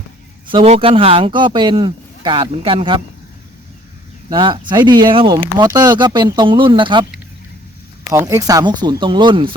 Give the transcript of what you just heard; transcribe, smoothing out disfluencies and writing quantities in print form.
Servo กันหางก็เป็นกาดเหมือนกันครับ นะใช้ดีนะครับผม มอเตอร์ก็เป็นตรงรุ่นนะครับ ของ X360 ตรงรุ่น